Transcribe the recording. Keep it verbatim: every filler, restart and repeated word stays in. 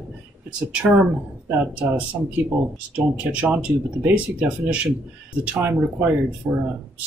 It's a term that uh, some people just don't catch on to, but the basic definition is the time required for a